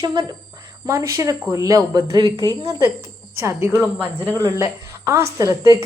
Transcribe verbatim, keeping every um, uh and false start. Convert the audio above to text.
മനുഷ്യനെ കൊല്ലുക, ഉപദ്രവിക്കുക, ഇങ്ങനത്തെ ചതികളും വഞ്ചനകളുള്ള ആ സ്ഥലത്തേക്ക്.